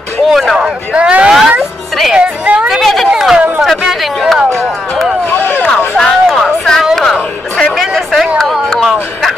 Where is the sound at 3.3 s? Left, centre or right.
Right.